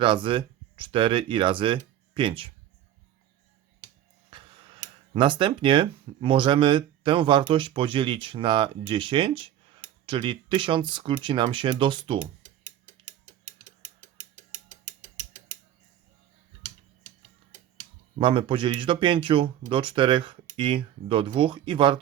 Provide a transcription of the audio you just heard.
Razy 4 i razy 5. Następnie możemy tę wartość podzielić na 10, czyli 1000 skróci nam się do 100. Mamy podzielić do 5, do 4 i do 2 i wartość